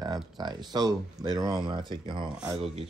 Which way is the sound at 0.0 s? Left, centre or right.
Centre.